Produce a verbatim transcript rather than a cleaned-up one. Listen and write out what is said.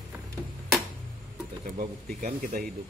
Kita coba buktikan, kita hidup.